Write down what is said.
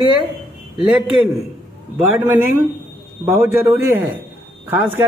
लेकिन word meaning बहुत जरूरी है, खासकर।